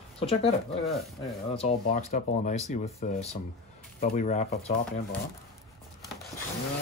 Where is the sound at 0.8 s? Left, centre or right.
Centre.